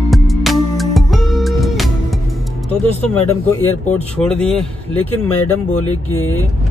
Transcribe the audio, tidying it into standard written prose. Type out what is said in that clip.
तो दोस्तों मैडम को एयरपोर्ट छोड़ दिए, लेकिन मैडम बोले कि।